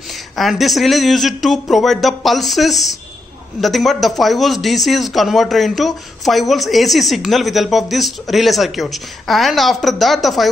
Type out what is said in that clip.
And this relay is used to provide the pulses, nothing but the 5 volts DC is converted into 5 volts AC signal with the help of this relay circuits. And after that, the 5